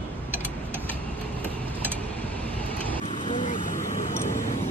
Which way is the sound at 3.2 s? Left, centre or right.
Centre.